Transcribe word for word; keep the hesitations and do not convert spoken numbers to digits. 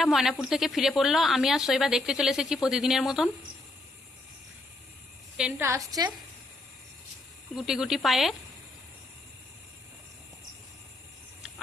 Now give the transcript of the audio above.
ময়নাপুর থেকে ফিরে পড়লো, আমি আর সৈবা দেখতে চলে এসেছি প্রতিদিনের মতন। ট্রেনটা আসছে গুটি গুটি পায়ে।